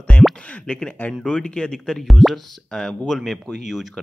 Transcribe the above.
हैं, लेकिन एंड्रॉयड के अधिकतर users Google map को ही यूज करते।